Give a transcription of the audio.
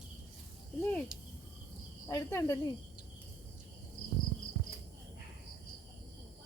ഇല്ലേ? പഴുത്തുണ്ടല്ലേ?